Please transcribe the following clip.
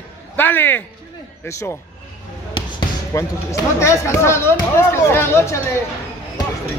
Dale. Eso. ¿Cuánto? No te des cansado, no te des cansado, échale.